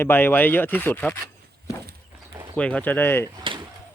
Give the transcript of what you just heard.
ใบไว้เยอะที่สุดครับ กล้วยเขาจะได้